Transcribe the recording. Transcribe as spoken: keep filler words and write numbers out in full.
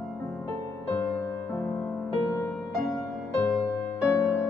(no speech)